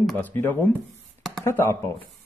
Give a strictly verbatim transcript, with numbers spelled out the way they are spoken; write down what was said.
Was wiederum Fette abbaut.